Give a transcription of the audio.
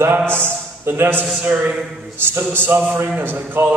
That's the necessary suffering, as I call